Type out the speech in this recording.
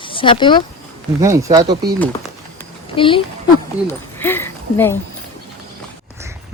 ચા પીવો? નહીં, ચા તો પી લે. પીલી? પી લો. નહીં.